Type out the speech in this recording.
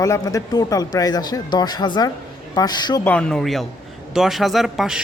তাহলে আপনাদের total price আসে 10,552 রিয়াল। 10,500।